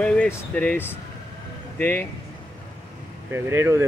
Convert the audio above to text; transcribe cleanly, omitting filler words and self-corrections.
Jueves 3 de febrero de